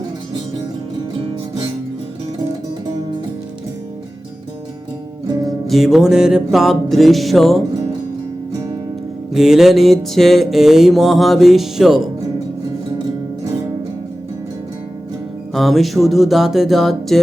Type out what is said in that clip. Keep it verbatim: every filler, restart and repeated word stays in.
জীবনের পাপ দৃশ্য গিলে নিচ্ছে এই মহাবিশ্ব। আমি শুধু দাঁতে দাঁত।